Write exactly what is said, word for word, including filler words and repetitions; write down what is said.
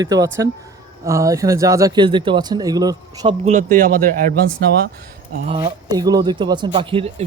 দেখতে পাচ্ছেন, এখানে যা যা কেস দেখতে পাচ্ছেন এগুলো সবগুলোতেই আমাদের অ্যাডভান্স নেওয়া। এগুলো দেখতে পাচ্ছেন পাখির।